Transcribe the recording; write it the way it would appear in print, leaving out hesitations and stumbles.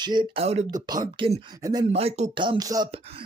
Shit out of the pumpkin, and then Michael comes up.